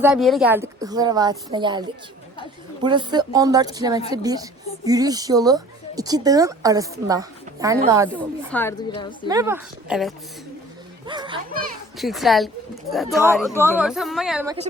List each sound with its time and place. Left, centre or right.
0.0 s a woman's voice: centre
2.8 s a woman's voice: centre
8.4 s a woman's voice: centre
9.2 s a woman's voice: centre
11.0 s speech: centre
11.9 s a woman's voice: centre